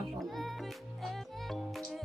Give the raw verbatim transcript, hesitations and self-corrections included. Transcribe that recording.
Online.